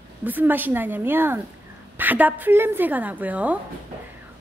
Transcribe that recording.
무슨 맛이 나냐면 바다 풀냄새가 나고요.